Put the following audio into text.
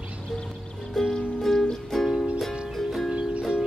(no speech)